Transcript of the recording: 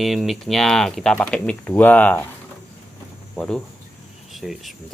Mic-nya kita pakai mic 2. Waduh, sebentar.